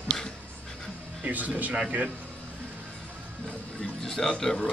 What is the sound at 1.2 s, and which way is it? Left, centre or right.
Speech, right.